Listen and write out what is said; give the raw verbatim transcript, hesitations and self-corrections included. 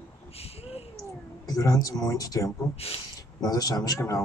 E durante muito tempo nós achamos que não.